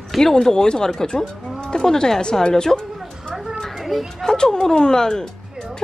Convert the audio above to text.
이런 운동 어디서 가르쳐줘? 태권도장에서 알려줘? 한쪽 무릎만.